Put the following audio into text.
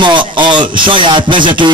A saját vezető.